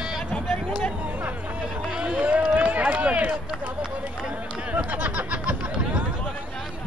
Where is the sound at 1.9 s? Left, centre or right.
Right.